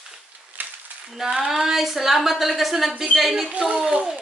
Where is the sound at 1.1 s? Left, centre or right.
Centre.